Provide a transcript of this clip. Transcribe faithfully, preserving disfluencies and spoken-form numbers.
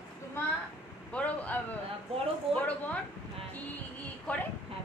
তোমার বড় বড় বোন। বড় বোন হ্যাঁ। কি করে? হ্যাঁ।